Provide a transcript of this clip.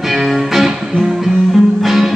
(no speech)